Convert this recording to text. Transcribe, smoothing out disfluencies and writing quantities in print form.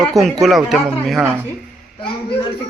कुंकू लावते मम्मी, हा. तर मग बिगर.